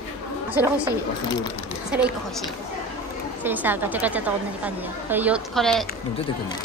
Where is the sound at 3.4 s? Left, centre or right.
Centre.